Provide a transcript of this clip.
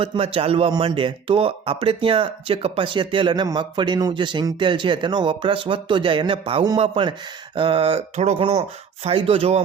ચાલવા માંડે તો આપણે ત્યાં જે કપાસિયા તેલ અને મગફળીનું જે સિંગતેલ છે તેનો વપરાશ વધતો જાય અને ભાવમાં પણ થોડો ઘણો ફાયદો જોવા.